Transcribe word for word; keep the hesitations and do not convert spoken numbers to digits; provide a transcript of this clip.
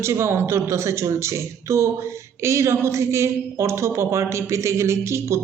বা অন্তর্দশা চলছে। তো এই রাহু থেকে অর্থ, প্রপার্টি পেতে গেলে কী করতে?